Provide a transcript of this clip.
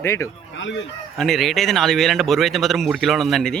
Rate అండి, rate అయితే 4000 అంటే బరువు అయితే మాత్రం 3 కిలోలు ఉందండి ఇది.